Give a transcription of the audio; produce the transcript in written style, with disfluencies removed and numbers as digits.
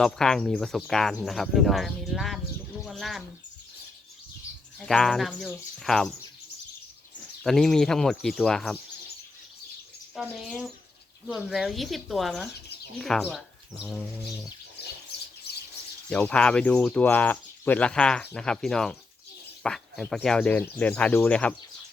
รอบข้างมีประสบการณ์นะครับ พี่น้อง มีล้านลูกๆล้านให้ การ คำแนะนำอยู่ ครับ ตอนนี้มีทั้งหมดกี่ตัวครับ ตอนนี้รวมแล้ว20ตัวมั้ง20ตัว อ๋อเดี๋ยวพาไปดูตัวเปิดราคานะครับ พี่น้องไปให้ป้าแก้วเดินเดินพาดูเลยครับ